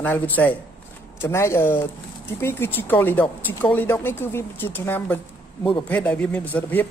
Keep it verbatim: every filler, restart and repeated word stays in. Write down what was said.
ណែលវិសេចំណែកទីពីរគឺជីកូលីដុក។ ជីកូលីដុកនេះគឺវាជាថ្នាំមួយប្រភេទដែលវាមានប្រសិទ្ធភាព។